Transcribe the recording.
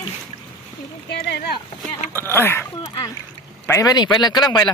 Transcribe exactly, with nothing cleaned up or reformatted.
แกได้แล้วแกเอา คุณอ่าน ไปไปนี่ไปเลยกำลังไปละ